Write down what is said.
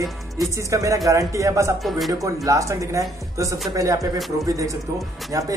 इस चीज का मेरा गारंटी है, बस आपको वीडियो को लास्ट तक देखना है। तो सबसे पहले आप यहाँ पे प्रूफ भी देख सकते हो, यहाँ पे।